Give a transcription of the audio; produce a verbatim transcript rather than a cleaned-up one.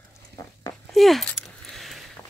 Yeah.